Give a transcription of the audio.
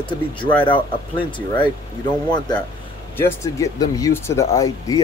To be dried out aplenty, right? You don't want that. Just to get them used to the idea.